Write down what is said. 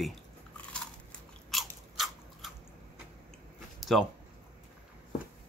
So.